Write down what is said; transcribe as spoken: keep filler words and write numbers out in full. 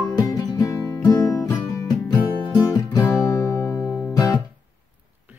(no speech)